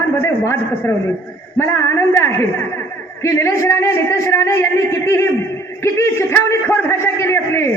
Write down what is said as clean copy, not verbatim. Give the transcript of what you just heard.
मध्ये वाद पसरवले. मला आनंद आहे की निलेश राणे, नितेश राणे यांनी कितीही किती चिथावणीखोर भाषा केली असली.